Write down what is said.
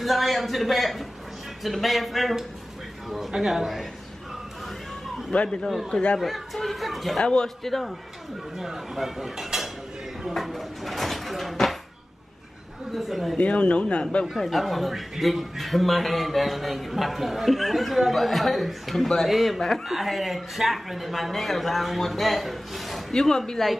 I am to the bathroom. I got it. Wipe it off, cause I washed it off. You don't know nothing about cutting. I want to dig my hand down and get my piece. But I had that chocolate in my nails. I don't want that. You're gonna be like.